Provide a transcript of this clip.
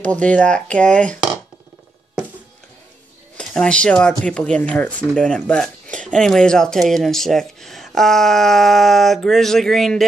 People do that, okay? And I see a lot of people getting hurt from doing it, but anyways, I'll tell you in a sec. Grizzly Green.